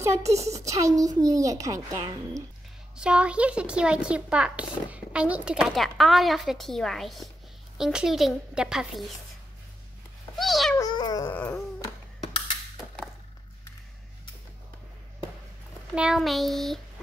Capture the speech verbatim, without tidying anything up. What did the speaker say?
So this is Chinese New Year countdown. So here's the T Y Cube box. I need to gather all of the T Ys, including the puffies. Meow Mei.